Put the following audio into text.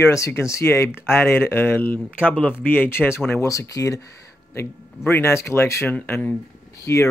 Here, as you can see, I added a couple of VHS when I was a kid. A very nice collection, and here.